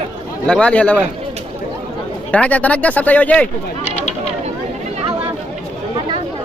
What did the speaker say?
लगवा लिया, लगवा। तनक जा, तनक जा, सब सही हो जाए।